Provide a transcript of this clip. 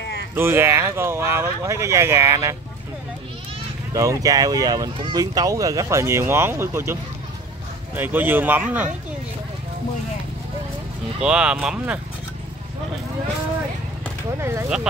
Đuôi gà hả cô? Wow, có thấy cái da gà nè. Đồ ăn chay bây giờ mình cũng biến tấu ra rất là nhiều món quý cô chú. Này có dưa mắm nè. 10.000. Có mắm nè. Rất.